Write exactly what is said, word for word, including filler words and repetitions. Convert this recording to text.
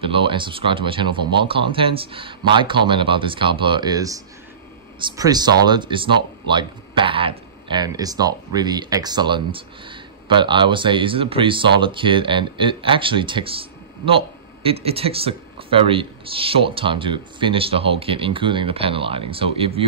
Below and subscribe to my channel for more contents. My comment about this Kapla is it's pretty solid. It's not like bad and it's not really excellent, but I would say it's a pretty solid kit, and it actually takes not it, it takes a very short time to finish the whole kit, including the panel lining. So if you